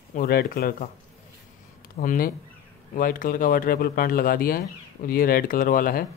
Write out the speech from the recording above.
और red colour का। तो हमने वाइट कलर का water Apple plant लगा दिया है और ये रेड कलर वाला है।